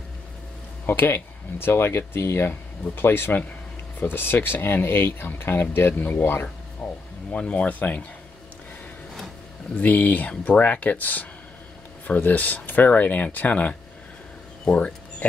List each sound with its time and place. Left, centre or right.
0.8 s speech: left
6.8 s a sound: centre
7.2 s speech: left
9.8 s speech: left
14.6 s speech: left